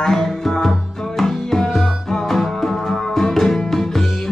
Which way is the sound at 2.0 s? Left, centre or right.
Centre.